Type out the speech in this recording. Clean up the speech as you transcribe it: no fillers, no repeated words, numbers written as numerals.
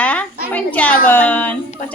55.